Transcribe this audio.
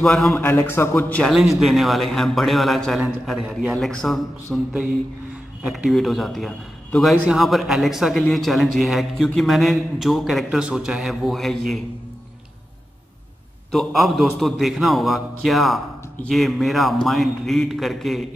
बार हम एलेक्सा को चैलेंज देने वाले हैं, बड़े वाला चैलेंज। अरे यार, ये एलेक्सा सुनते ही एक्टिवेट हो जाती है। तो गाइस यहाँ पर एलेक्सा के लिए चैलेंज ये है, क्योंकि मैंने जो कैरेक्टर सोचा है वो है ये। तो अब दोस्तों देखना होगा क्या ये मेरा माइंड रीड करके।